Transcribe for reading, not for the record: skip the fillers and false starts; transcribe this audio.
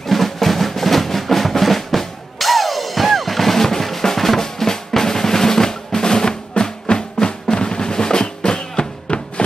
(no speech)